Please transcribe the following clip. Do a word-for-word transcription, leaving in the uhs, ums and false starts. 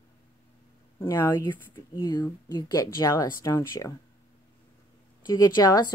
No, you, you, you get jealous, don't you? Do you get jealous?